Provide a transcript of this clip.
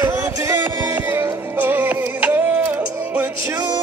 But you.